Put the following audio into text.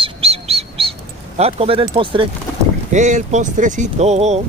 A comer el postre, el postrecito.